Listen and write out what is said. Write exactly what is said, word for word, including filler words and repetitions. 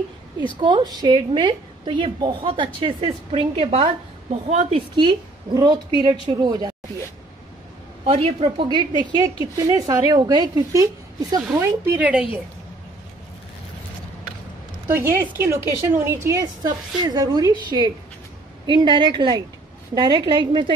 इसको शेड में, तो ये बहुत अच्छे से स्प्रिंग के बाद बहुत इसकी ग्रोथ पीरियड शुरू हो जाती है। और ये प्रोपोगेट देखिए कितने सारे हो गए, क्योंकि इसका ग्रोइंग पीरियड है ये। तो ये इसकी लोकेशन होनी चाहिए सबसे ज़रूरी shade, indirect light. Direct light में तो।